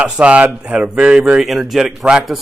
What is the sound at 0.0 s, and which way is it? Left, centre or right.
Speech, centre.